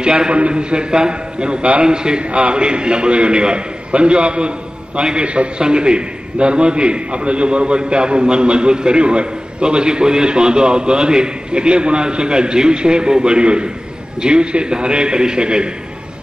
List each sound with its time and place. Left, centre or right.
0.0 s a man's voice: right
2.2 s a man's voice: right
5.6 s a man's voice: right